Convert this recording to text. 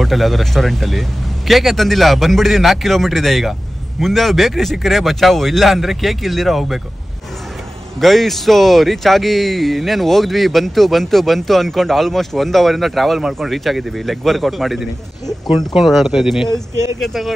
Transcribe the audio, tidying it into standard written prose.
Hotel ಯಾವ್ದೋ ರೆಸ್ಟೋರೆಂಟಲ್ಲಿ ಕೇಕೆ ತಂದಿಲ್ಲ, ಬಂದ್ಬಿಟ್ಟಿದ್ದೀವಿ. 4 ಕಿಲೋಮೀಟರ್ ಇದೆ ಈಗ. ಮುಂದೆ ಬೇಕ್ರಿ ಸಿಕ್ಕರೆ ಬಚಾವು, ಇಲ್ಲ ಅಂದರೆ ಕೇಕ್ ಇಲ್ದಿರ ಹೋಗ್ಬೇಕು. ಗೈಸ್, ರೀಚ್ ಆಗಿ ಇನ್ನೇನು ಹೋದ್ವಿ, ಬಂತು ಬಂತು ಬಂತು ಅನ್ಕೊಂಡು ಆಲ್ಮೋಸ್ಟ್ 1 ಅವರಿಂದ ಟ್ರಾವೆಲ್ ಮಾಡ್ಕೊಂಡು ರೀಚ್ ಆಗಿದ್ದೀವಿ. ಲೆಗ್ ವರ್ಕೌಟ್ ಮಾಡಿದ್ದೀನಿ, ಕುಂಟ್ಕೊಂಡು ಓಡಾಡ್ತಾ ಇದ್ದೀನಿ.